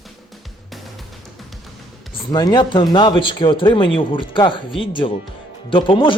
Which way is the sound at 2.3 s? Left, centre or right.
Centre.